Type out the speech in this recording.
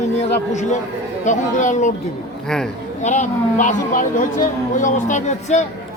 নিয়ে যা পুষলে তখন করে আর লোড দিবি। হ্যাঁ। এরা বাছুর বাড়ি হয়েছে ওই অবস্থায় বেচছে।